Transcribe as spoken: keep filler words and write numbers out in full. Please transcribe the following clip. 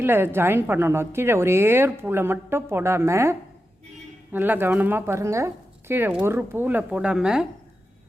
Join பண்ணணும். கீழே ஒரே ஒரு பூவில் மட்டும் போடாமல் நல்லா கவனமாக பாருங்கள். கீழே ஒரு பூவில் போடாமல்.